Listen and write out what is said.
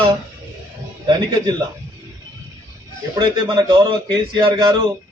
ధనిక జిల్లా. ఎప్పుడైతే మన గౌరవ కేసీఆర్ గారు